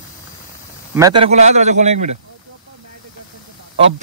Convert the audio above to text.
मैं तेरे को आया दरवाजा खोलने, एक मिनट। अब।